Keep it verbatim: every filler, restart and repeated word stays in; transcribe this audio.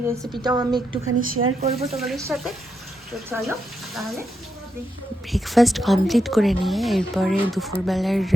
রেসিপিটাও আমি একটুখানি শেয়ার করবো তোমাদের সাথে। তো চলো তাহলে। ব্রেকফাস্ট কমপ্লিট করে নিয়ে এরপরে দুপুরবেলার।